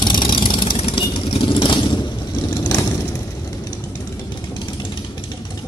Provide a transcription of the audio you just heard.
(no speech)